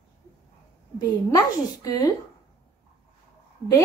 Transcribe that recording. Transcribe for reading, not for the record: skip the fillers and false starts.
B majuscule, B.